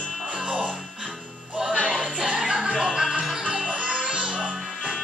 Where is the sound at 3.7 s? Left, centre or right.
Right.